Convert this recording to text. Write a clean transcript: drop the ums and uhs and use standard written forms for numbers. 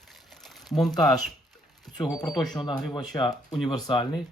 Монтаж цього проточного нагрівача універсальний.